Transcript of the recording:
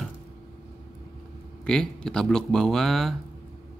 Oke, kita blok bawah.